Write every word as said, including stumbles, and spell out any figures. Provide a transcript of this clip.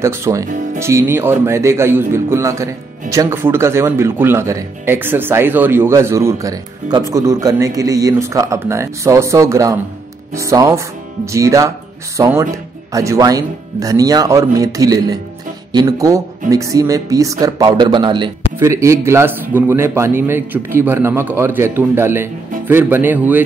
तक सोएं। चीनी और मैदे का यूज बिल्कुल ना करें। जंक फूड का सेवन बिल्कुल ना करें। एक्सरसाइज और योगा जरूर करें। कब्ज को दूर करने के लिए ये नुस्खा अपनाएं। सौ सौ ग्राम सौंफ, जीरा, सौंठ, अजवाइन, धनिया और मेथी ले लें। इनको मिक्सी में पीस कर पाउडर बना लें। फिर एक गिलास गुनगुने पानी में चुटकी भर नमक और जैतून डालें। फिर बने हुए।